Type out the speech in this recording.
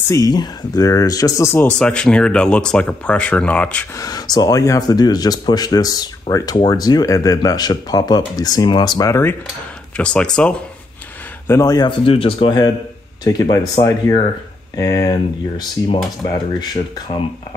See, there's just this little section here that looks like a pressure notch. So all you have to do is just push this right towards you, and then that should pop up the CMOS battery, just like so. Then all you have to do is just go ahead, take it by the side here, and your CMOS battery should come